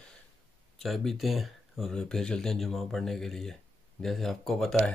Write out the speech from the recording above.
चाय पीते हैं और फिर चलते हैं जुम्मा पढ़ने के लिए। जैसे आपको पता है।